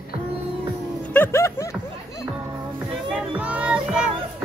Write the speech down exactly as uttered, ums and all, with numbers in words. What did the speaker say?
Hermosas.